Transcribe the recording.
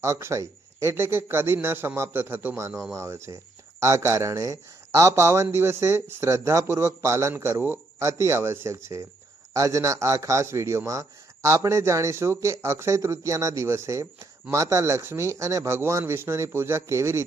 અક્ષય એટલે કે કદી ન સમાપ્ત થતું માનવામાં આવે છે. આ કારણે આ પાવન દિવસે શ્રદ્ધાપૂર્વક પાલન કરવું અતિ આવશ્યક છે. આજના આ ખાસ વિડીયોમાં આપણે જાણીશું કે અક્ષય તૃતીયાના દિવસે માતા લક્ષ્મી અને ભગવાન વિષ્ણુની પૂજા કેવી રીતે.